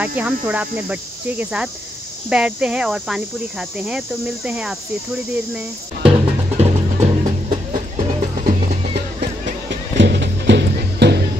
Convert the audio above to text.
बाकी हम थोड़ा अपने बच्चे के साथ बैठते हैं और पानी पूरी खाते हैं। तो मिलते हैं आपसे थोड़ी देर में।